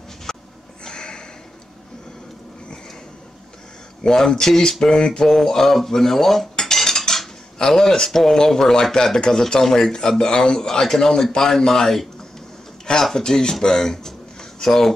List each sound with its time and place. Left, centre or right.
0.3 s a sound: centre
4.0 s a man's voice: centre
6.6 s cutlery: centre
8.1 s a man's voice: centre